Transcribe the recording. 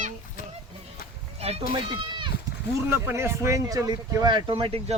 Automatic, पूर्णपणे स्वयंचलित किंवा ॲटोमॅटिक ज्याला.